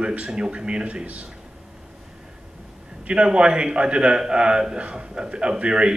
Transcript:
Works in your communities. Do you know why I did a very